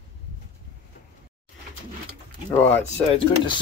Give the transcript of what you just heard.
Right, so it's good to